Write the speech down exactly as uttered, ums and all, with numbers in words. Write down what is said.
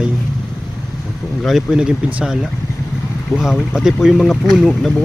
Ayan po, grabe po yung naging pinsala. Buhawi. Pati po yung mga puno na buhay.